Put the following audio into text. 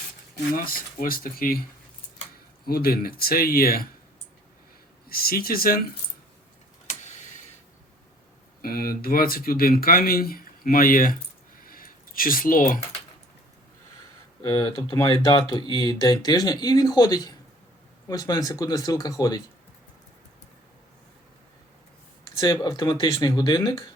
У нас ось такий годинник. Це є Citizen. 21 камінь, має число, тобто має дату і день тижня, і він ходить. Ось в мене секундна стрілка ходить. Це автоматичний годинник.